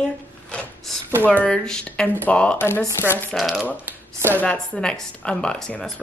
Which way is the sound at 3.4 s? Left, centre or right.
Centre.